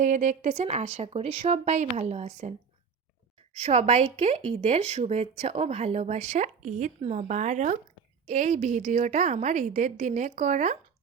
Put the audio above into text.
থেকে দেখতেছেন, আশা করি সবাই ভালো আছেন। সবাইকে ঈদের শুভেচ্ছা ও ভালোবাসা, ঈদ মোবারক। এই ভিডিওটা আমার ঈদের দিনে করা।